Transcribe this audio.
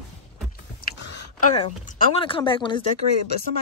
Okay, I'm gonna come back when it's decorated, but somebody.